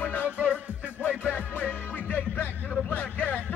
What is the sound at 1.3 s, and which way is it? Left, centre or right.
Music, left.